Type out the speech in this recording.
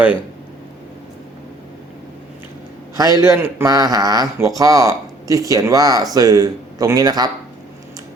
ย ให้เลื่อนมาหาหัวข้อที่เขียนว่าสื่อตรงนี้นะครับ